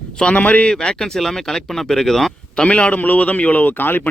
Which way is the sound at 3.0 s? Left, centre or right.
Left.